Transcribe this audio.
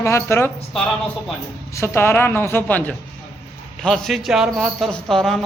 72 17905۔ 17905، 88472 17۔